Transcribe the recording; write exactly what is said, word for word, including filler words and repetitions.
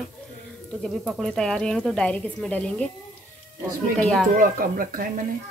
तो जब भी पकौड़े तैयार रहेंगे तो डायरेक्ट इसमें डालेंगे। इसमें तैयार थोड़ा कम रखा है मैंने।